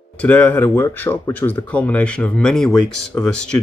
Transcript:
Today I had a workshop which was the culmination of many weeks of a student.